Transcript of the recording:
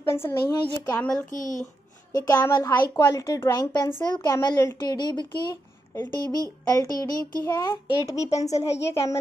Pencil नहीं है ये, कैमल की, ये Camel high quality drawing pencil Camel LTD की है। 8B pencil है ये कैमल।